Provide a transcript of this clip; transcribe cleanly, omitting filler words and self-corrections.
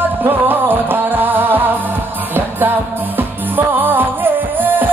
ดโพธารามยังจำมองเห็